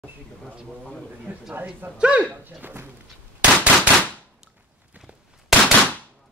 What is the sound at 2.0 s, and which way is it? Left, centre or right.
Speech, right.